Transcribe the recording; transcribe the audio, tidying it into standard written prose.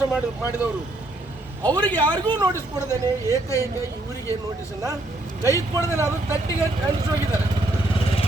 ಮಾಡಿದವರು. ಅವರಿಗೆ ಯಾರಿಗೂ ನೋಟಿಸ್ ಕೊಡದೇನೆ ಏಕೈಕ ಇವರಿಗೆ ನೋಟಿಸನ್ನ ಕೈ ಕೊಡದೇನೆ ಅದು ತಟ್ಟಿಗೆ ಅಂಟಿಸಿ ಹೋಗಿದ್ದಾರೆ.